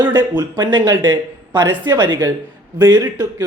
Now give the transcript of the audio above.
ഉൽപ്പന്നങ്ങളുടെ പരസ്യവരികൾ വേറിട്ടു.